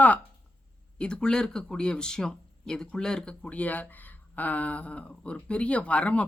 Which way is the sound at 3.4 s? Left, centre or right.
Left.